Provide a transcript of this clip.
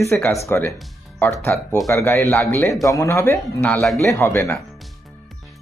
কাজ করে, অর্থাৎ পোকার গায়ে লাগলে দমন হবে, না লাগলে হবে না।